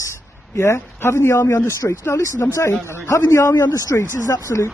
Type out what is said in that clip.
Yeah, having the army on the streets. Now listen, I'm saying having the army on the streets is an absolute